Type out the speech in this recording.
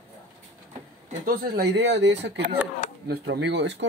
Entonces la idea de esa que dice nuestro amigo es correcta.